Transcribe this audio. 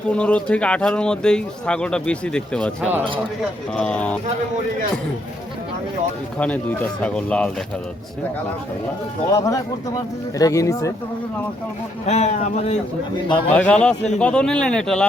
15 থেকে 18-র মধ্যেই ছাগলটা বেশি দেখতে পাচ্ছি আমরা। এখানে দুইটা ছাগল লাল দেখা যাচ্ছে, মাশাআল্লাহ। এটা কি নিছে? হ্যাঁ, আমার এই ভাই ভালো আছেন? কত নিলেন এটা?